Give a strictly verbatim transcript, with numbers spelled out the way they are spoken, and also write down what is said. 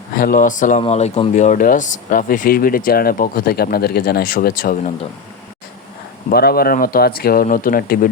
Hello, আসসালামু আলাইকুম viewers, Rafi fish BD চ্যানেলের পক্ষ থেকে আপনাদেরকে জানাই শুভেচ্ছা অভিনন্দন। বরাবরের মতো আজকেও নতুন একটি।